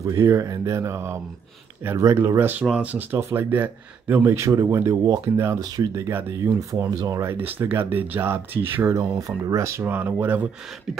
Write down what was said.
Over here, and then at regular restaurants and stuff like that, they'll make sure that when they're walking down the street, they got their uniforms on, right? They still got their job t-shirt on from the restaurant or whatever.